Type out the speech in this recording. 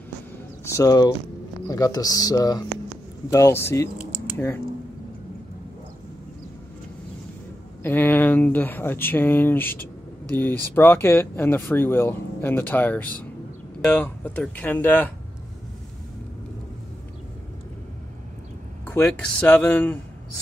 So I got this Bell seat here, and I changed the sprocket and the freewheel and the tires. With their Kenda Quick 7.